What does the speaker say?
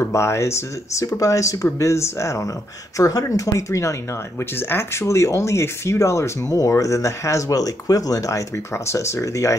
Superbiz, is it Superbiz, Superbiz, I don't know, for $123.99, which is actually only a few dollars more than the Haswell equivalent i3 processor, the